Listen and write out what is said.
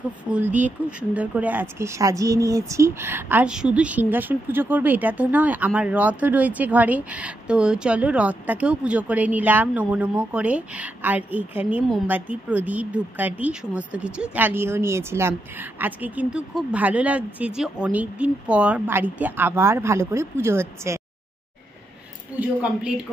ফুল দিয়ে খুব সুন্দর করে আজকে সাজিয়ে নিয়েছি। আর শুধু সিংহাসন পুজো করবে এটা তো নয়, আমার রথও রয়েছে ঘরে। তো চলো রথটাকেও পুজো করে নিলাম নমো নমো করে। আর এইখানে মোমবাতি, প্রদীপ, ধূপকাঠি সমস্ত কিছু জ্বালিয়েও নিয়েছিলাম। আজকে কিন্তু খুব ভালো লাগছে যে অনেক দিন পর বাড়িতে আবার ভালো করে পুজো হচ্ছে। পুজো কমপ্লিট।